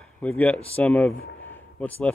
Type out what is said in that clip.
We've got some of what's left.